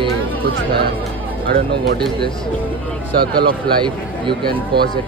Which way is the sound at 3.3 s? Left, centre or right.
Centre.